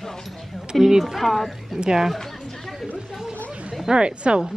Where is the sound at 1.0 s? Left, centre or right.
Centre.